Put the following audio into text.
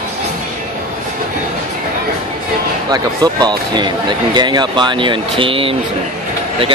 Like a football team. They can gang up on you in teams, and they got